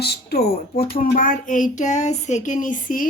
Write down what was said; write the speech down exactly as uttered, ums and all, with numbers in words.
প্রথমবার এইটা সেকে নিছি।